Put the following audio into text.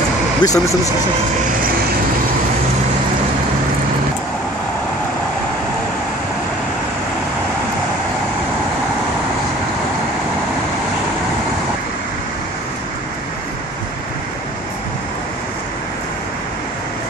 Быстро, быстро, быстро, быстро.